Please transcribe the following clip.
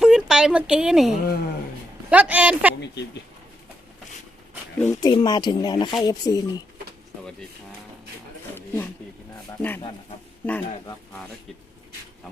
พื้นไปเมื่อกี้นี่ รถแอน ผมมีคลิปอยู่ ลุงจิมมาถึงแล้วนะคะ FC นี่ สวัสดีครับสวัสดี นั่น ที่น่ารัก นั่น ทุกท่านนะครับ นั่น ได้รับภารกิจ